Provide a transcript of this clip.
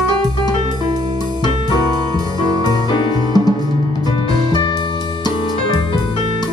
(no speech)